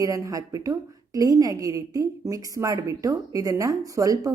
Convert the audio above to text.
ನೀರನ್ನು ಹಾಕಿಬಿಟ್ಟು ಕ್ಲೀನಾಗಿ ಈ ರೀತಿ ಮಿಕ್ಸ್ ಮಾಡಿಬಿಟ್ಟು ಇದನ್ನು ಸ್ವಲ್ಪ.